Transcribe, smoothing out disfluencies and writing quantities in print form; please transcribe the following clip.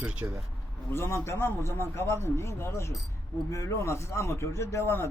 Türkiye'de. O zaman tamam, o zaman kapatın deyin kardeşim. Bu böyle olmaz. Siz amatörce devam edin.